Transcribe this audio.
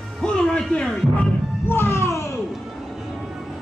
Hold it right there! Whoa!